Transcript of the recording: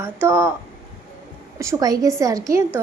তো শুকাই গেছে আর কি। তো।